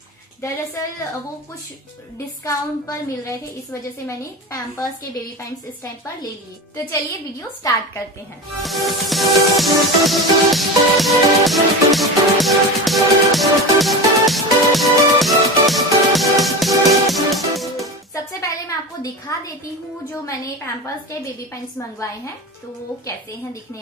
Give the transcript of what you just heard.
दरअसल वो कुछ डिस्काउंट पर मिल रहे थे, इस वजह से मैंने पैम्पर्स के बेबी पैंट्स इस टाइम पर ले लिए। तो चलिए वीडियो स्टार्ट करते हैं। सबसे पहले मैं आपको दिखा देती हूँ जो मैंने पैम्पर्स के बेबी पैंट्स मंगवाए हैं, तो वो कैसे हैं दिखने।